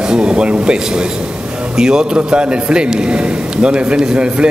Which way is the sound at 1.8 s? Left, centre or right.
Centre.